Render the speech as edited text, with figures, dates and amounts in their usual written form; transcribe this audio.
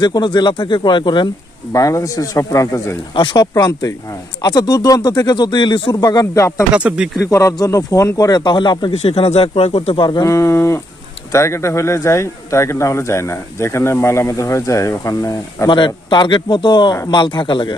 যে কোনো জেলা থেকে ক্রয় করেন? বাংলাদেশের সব প্রান্তে যাই। আর সব প্রান্তেই। হ্যাঁ। আচ্ছা, দূর দূরান্ত থেকে যদি লিচুর বাগান আপনার কাছে বিক্রি করার জন্য ফোন করে, তাহলে আপনি কি সেখানে যায় ক্রয় করতে পারবেন? টার্গেটে হলে যাই, টার্গেট না হলে যায় না। যেখানে মাল আমাদের হয়ে যায় ওখানে। মানে টার্গেট মতো মাল থাকা লাগে।